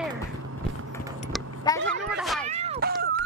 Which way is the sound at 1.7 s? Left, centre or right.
Centre.